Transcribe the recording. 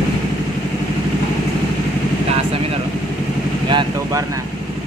Taas na minor. Yan, 2 bar na.